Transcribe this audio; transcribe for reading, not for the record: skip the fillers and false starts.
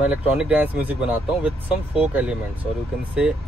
मैं electronic dance music बनाता हूँ with some folk elements और you can say.